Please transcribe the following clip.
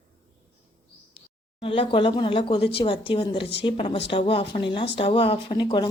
நல்லா குழம்பு நல்லா கொதித்து வற்றி வந்துருச்சு. இப்போ நம்ம ஸ்டவ் ஆஃப் பண்ணிடலாம். ஸ்டவ் ஆஃப் பண்ணி குழம்பு.